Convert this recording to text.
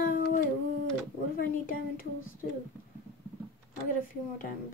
Wait, wait, wait. What if I need diamond tools too? I'll get a few more diamond.